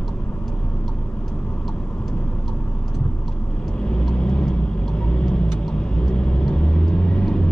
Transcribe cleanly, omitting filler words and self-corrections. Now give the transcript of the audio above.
(no speech)